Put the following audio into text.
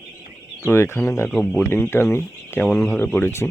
তো এখানে দেখো বোর্ডিংটা আমি কেমনভাবে করেছি।